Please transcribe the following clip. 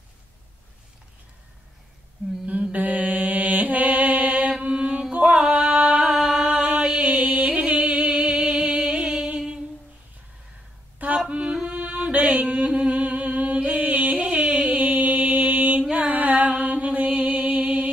Đêm qua thắp đỉnh nhang.